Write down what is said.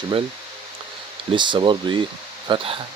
الشمال لسه برضو إيه فاتحة.